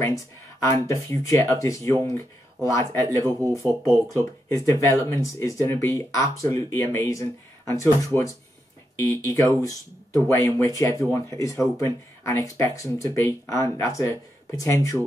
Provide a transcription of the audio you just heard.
Trent and the future of this young lad at Liverpool Football Club. His development is going to be absolutely amazing, and touch wood, he goes the way in which everyone is hoping and expects him to be, and that's a potential.